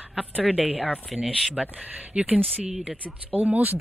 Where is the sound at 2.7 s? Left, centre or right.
Centre.